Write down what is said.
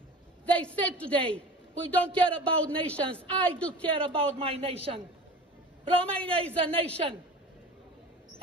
They said today, we don't care about nations. I do care about my nation. Romania is a nation.